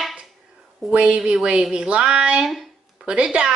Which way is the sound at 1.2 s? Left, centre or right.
Centre.